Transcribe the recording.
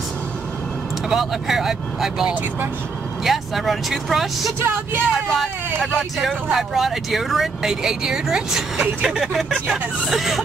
I bought a pair. I bought a toothbrush. Yes, I brought a toothbrush. Good job, yay! I brought a deodorant. A deodorant. A deodorant, yes.